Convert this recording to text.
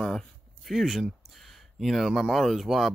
My Fusion, you know, my motto is why